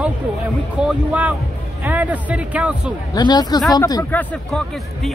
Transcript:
Hochul, and we call you out, and the city council. Let me ask you something. Not the Progressive Caucus, the